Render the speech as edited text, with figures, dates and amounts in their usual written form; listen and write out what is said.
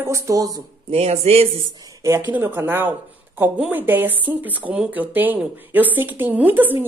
Gostoso, né? Às vezes, aqui no meu canal, com alguma ideia simples, comum que eu tenho, eu sei que tem muitas meninas.